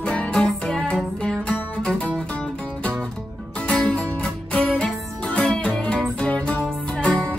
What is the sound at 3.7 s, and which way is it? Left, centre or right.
Music, left.